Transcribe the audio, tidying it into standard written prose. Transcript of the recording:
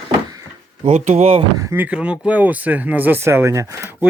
Готував мікронуклеуси на заселення.